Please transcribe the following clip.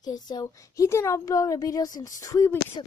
Okay, so he didn't upload a video since 3 weeks ago.